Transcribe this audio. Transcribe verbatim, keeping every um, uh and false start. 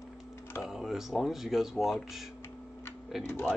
Uh, as long as you guys watch and you like.